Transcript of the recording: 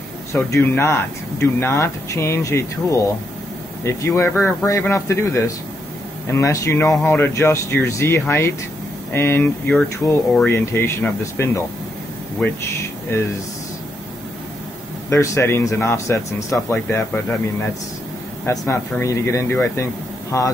So do not change a tool if you ever are brave enough to do this, unless you know how to adjust your Z height and your tool orientation of the spindle, which is, there's settings and offsets and stuff like that, but I mean that's not for me to get into. I think Haas